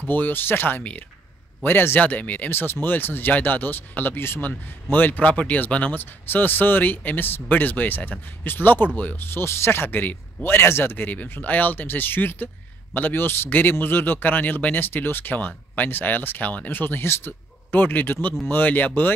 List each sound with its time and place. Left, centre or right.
0.1 s speech: left
2.5 s speech: left
9.3 s speech: left